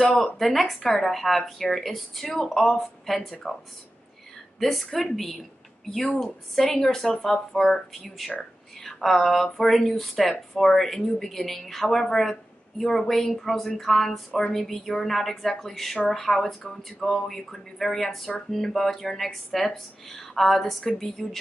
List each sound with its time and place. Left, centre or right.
0.2 s speech: centre
4.6 s speech: centre